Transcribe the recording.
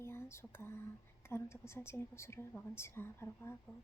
한 소가 가롱 들고 살찐 일곱 수를 먹은지라. 바로가 곧.